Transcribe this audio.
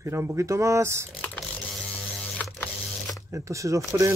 Gira un poquito más. Entonces yo freno.